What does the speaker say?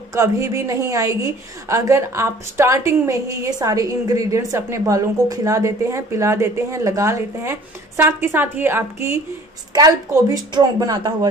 कभी भी नहीं आएगी अगर आप स्टार्टिंग में ही ये सारे इंग्रेडिएंट्स अपने बालों को खिला देते हैं, पिला देते हैं, लगा लेते हैं। साथ के साथ ये आपकी स्कैल्प को भी स्ट्रॉन्ग बनाता हुआ।